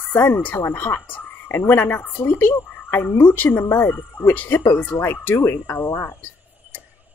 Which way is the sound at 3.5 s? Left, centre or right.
Left.